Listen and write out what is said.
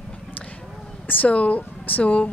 So.